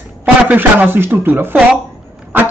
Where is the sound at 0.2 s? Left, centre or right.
Right.